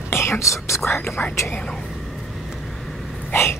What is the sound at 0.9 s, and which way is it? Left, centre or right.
Speech, left.